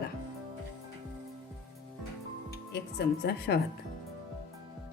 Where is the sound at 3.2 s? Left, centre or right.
Left.